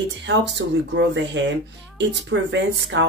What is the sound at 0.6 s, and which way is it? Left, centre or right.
Speech, right.